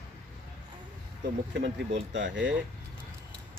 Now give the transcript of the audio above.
तो मुख्यमंत्री बोलता है।